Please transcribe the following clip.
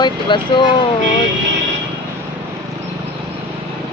ಹೋಯ್ತು ಬಸ್ಸು.